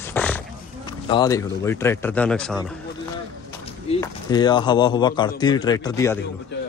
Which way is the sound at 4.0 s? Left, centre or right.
Centre.